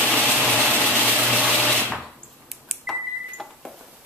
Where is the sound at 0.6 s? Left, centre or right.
Centre.